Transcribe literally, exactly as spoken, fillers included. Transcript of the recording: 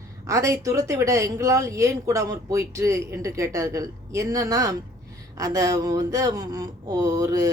அதை துரத்திவிட எங்களால் ஏன் கூடாமற் போயிற்று என்று கேட்டார்கள். என்னன்னா, அந்த வந்து ஒரு.